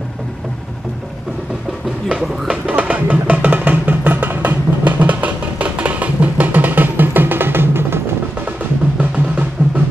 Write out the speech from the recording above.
Ih, bagus.